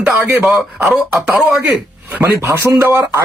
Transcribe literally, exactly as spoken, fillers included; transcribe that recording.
আগে বা আরো তারও আগে, মানে ভাষণ দেওয়ার।